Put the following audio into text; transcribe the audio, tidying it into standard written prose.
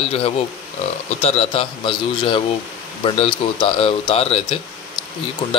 जो है वो उतर रहा था, मज़दूर जो है वो बंडल्स को उतार रहे थे। तो ये कुंडा।